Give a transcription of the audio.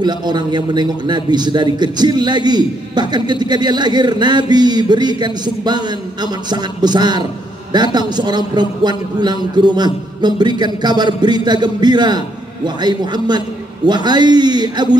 Pula orang yang menengok Nabi sedari kecil lagi, bahkan ketika dia lahir Nabi berikan sumbangan amat sangat besar. Datang seorang perempuan pulang ke rumah memberikan kabar berita gembira, wahai Muhammad, wahai Abu